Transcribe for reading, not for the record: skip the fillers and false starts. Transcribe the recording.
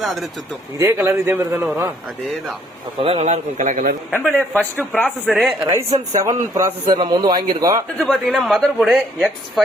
அதுல சுத்தும். இதே கலர் இதே மாதிரி தானே வரும்? அதேதான். அப்பதான் நல்லா இருக்கும் கலர் கலர். நண்பர்களே, first processor Ryzen 7 processor நம்ம வந்து வாங்கியிருக்கோம். அடுத்து பாத்தீங்கன்னா mother board X5.